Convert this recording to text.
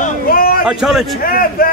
A challenge.